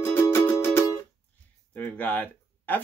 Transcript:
Then we've got F